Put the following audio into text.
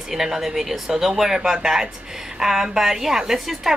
In another video, so don't worry about that. But yeah, let's just start.